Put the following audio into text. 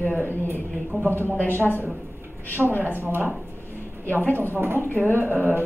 Les comportements d'achat changent à ce moment-là. Et en fait, on se rend compte que